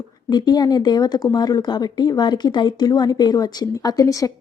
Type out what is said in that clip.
దితి అనే దేవత కుమారులు కాబట్టి వారికి దైత్యులు అని పేరు వచ్చింది. అతని శక్తి.